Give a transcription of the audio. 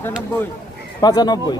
95।